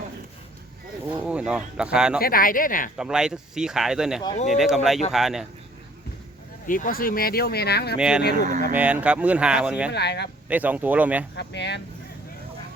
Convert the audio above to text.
โอ้ยเนาะราคาเนาะ เสียดายเด้เนี่ย กำไรสีขายตัวเนี่ยนี่ได้กำไรอยุคาเนี่ย ดีก็ซื้อแม่เดียวแม่นางนะครับ แมน ซื้อแม่ลูกครับ แมนครับ15,000มันไหม ไม่หลายครับ ได้สองตัวแล้วไหม ครับแมน